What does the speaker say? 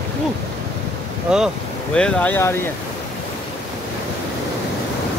ओह, whale आई आ रही है।